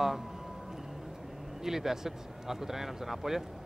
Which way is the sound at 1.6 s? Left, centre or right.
Centre.